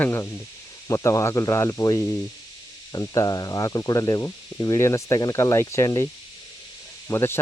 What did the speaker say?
ఉంది. మొత్తం ఆకులు రాలిపోయి అంత ఆకులు కూడా లేవు. ఈ వీడియో నచ్చితే కనుక లైక్ చేయండి. మొదటిసారి.